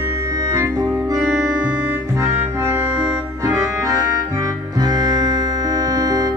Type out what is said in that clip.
(no speech)